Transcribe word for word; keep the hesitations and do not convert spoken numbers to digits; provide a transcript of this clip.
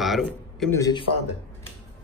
Raro e uma energia de fada.